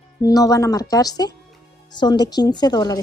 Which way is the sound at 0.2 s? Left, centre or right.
Centre.